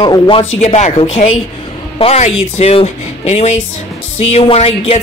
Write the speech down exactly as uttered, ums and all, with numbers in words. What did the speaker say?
Once you get back, okay? Alright, you two. Anyways, see you when I get